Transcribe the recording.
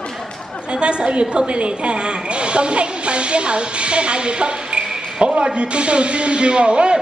唱翻首粵曲俾你聽下，咁興奮之後聽下粵曲。好啦，粵曲都要尖叫喎，喂！